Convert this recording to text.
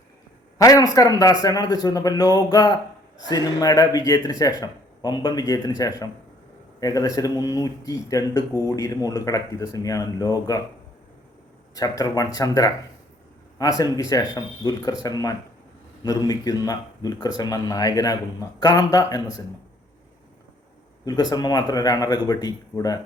Hi നമസ്കാരം, ദാസേനാണ് തൃശ്ശൂർ. അപ്പോൾ ലോക സിനിമയുടെ വിജയത്തിന് ശേഷം, വമ്പൻ വിജയത്തിന് ശേഷം ഏകദേശം ഒരു 302 കോടിയുടെ മുകളിൽ കളക്ട് ചെയ്ത സിനിമയാണ് ലോക ചാപ്റ്റർ 1 ചന്ദ്ര. ആ സിനിമയ്ക്ക് ശേഷം ദുൽഖർ സൽമാൻ നിർമ്മിക്കുന്ന, ദുൽഖർ സൽമാൻ നായകനാകുന്ന കാന്ത എന്ന സിനിമ. ദുൽഖർ സൽമാൻ മാത്രമല്ല, റാണ രഘുപതി കൂടെ.